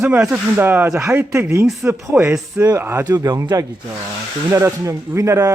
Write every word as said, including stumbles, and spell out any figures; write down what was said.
수고하셨습니다. 자, 하이텍 링스 포에스 아주 명작이죠. 우리나라 중령, 우리나라.